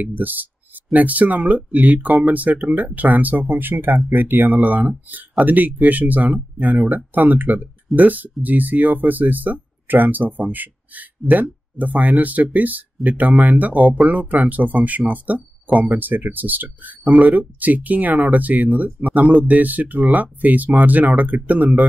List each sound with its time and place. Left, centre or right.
0.0 s speech: right